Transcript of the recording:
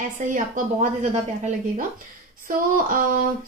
ऐसा ही आपका बहुत ही ज़्यादा प्यारा लगेगा। सो।